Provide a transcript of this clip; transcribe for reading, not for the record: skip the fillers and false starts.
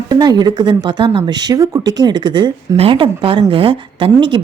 மட்டும்தான் எடுக்குதுன்னு பார்த்தா நம்ம சிவக்குட்டிக்கும் எடுக்குது. மேடம் பாருங்க, தண்ணிக்கு.